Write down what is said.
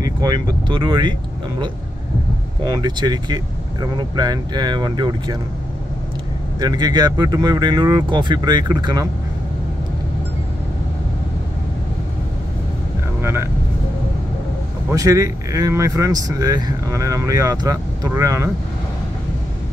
ഇനി കോയമ്പത്തൂർ വഴി നമ്മൾ പോണ്ടിച്ചേരിക്ക് നമ്മൾ പ്ലാൻ വണ്ടി ഓടിക്കുകയാണ്. എനിക്ക് ഗ്യാപ്പ് കിട്ടുമ്പോൾ എവിടെയെങ്കിലും ഒരു കോഫി ബ്രേക്ക് എടുക്കണം. അങ്ങനെ അപ്പോൾ ശരി my friends, അങ്ങനെ നമ്മൾ യാത്ര തുടരുകയാണ്.